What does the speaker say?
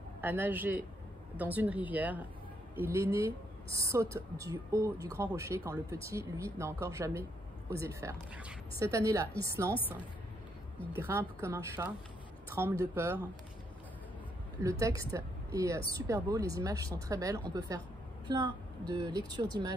à nager dans une rivière et l'aîné saute du haut du grand rocher quand le petit, lui, n'a encore jamais osé le faire. Cette année-là, il se lance, il grimpe comme un chat, tremble de peur. Le texte est super beau, les images sont très belles, on peut faire plein de lectures d'images.